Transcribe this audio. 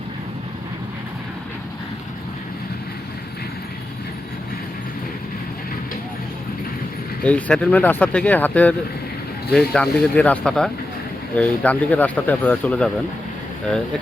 এই সেটেলমেন্ট রাস্তা থেকে হাতের যে ডান দিকের যে রাস্তাটা, এই ডান দিকের রাস্তাতে আপনারা চলে যাবেন।